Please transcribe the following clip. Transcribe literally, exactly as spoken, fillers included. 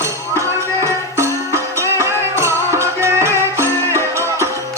વાગે છે, વાગે છે.